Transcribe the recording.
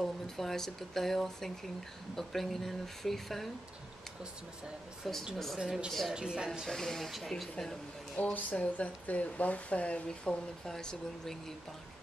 Advisor, but they are thinking of bringing in a free phone. Customer service. Customer service, yeah, free phone. Also that the welfare reform advisor will ring you back.